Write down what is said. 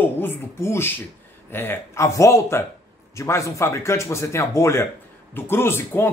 O uso do push, a volta de mais um fabricante, você tem a bolha do Cruze.